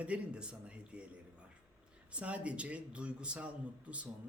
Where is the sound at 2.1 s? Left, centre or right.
Centre.